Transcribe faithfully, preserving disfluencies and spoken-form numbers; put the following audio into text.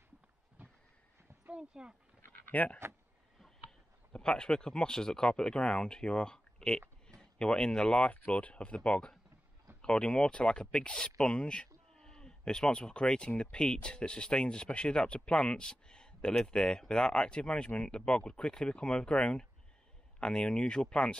Stone chest. Yeah. The patchwork of mosses that carpet the ground, you are it. You are in the lifeblood of the bog, holding water like a big sponge, responsible for creating the peat that sustains the specially adapted plants that live there. Without active management, the bog would quickly become overgrown and the unusual plants